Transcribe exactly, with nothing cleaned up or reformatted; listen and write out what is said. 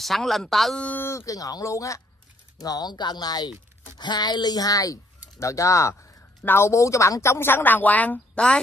Sắn lên tới cái ngọn luôn á. Ngọn cần này hai ly hai, được chưa? Đầu bu cho bạn chống sắn đàng hoàng. Đây.